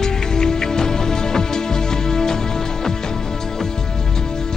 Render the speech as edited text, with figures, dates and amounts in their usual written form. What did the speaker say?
(no speech)